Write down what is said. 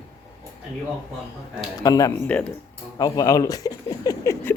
อันนี้ออกความ อันนั้นเดี๋ยวเอามาเอาลูก